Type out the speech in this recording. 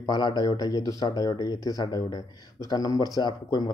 पहला डायोड है, ये दूसरा डायोड है, ये तीसरा डायोड है, उसका नंबर से आपको कोई।